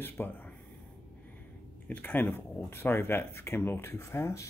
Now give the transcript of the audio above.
But it's kind of old. Sorry if that came a little too fast.